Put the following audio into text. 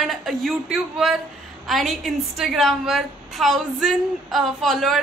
यूट्यूबवर आणि इंस्टाग्रामवर 1000 फॉलोअर्स.